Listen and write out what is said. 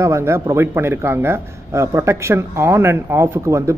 அவங்க ப்ரொவைட் பண்ணியிருக்காங்க. Protection on and ஆஃபுக்கு வந்து.